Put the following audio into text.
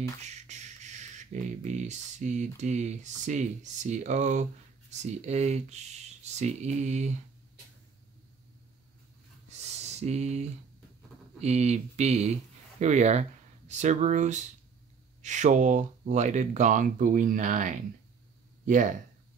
A, B, C, D, C, C, O, C, H, C, E, C, E, B. Here we are. Cerberus Shoal Lighted Gong Buoy 9. Yeah.